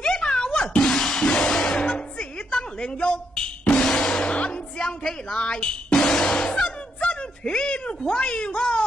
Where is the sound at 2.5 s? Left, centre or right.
Left.